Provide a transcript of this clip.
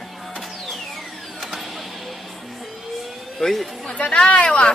เฮ้ย เหมือนจะได้ว่ะ